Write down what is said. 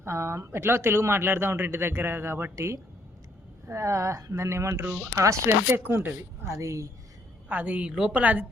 ఎట్లా తెలుగు మాట్లాడుతూ ఉంటారు ఇంటి దగ్గర కాబట్టి, దాన్ని ఏమంటారు, ఆ స్ట్రెంత్ ఎక్కువ ఉంటుంది. అది లోపల అది.